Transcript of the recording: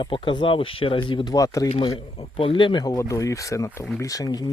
Показав ще разів 2-3 ми поллємо його водою, і все на тому. Більше.